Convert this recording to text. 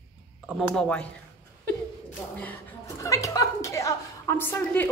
I'm on my way. I can't get up. I'm so little.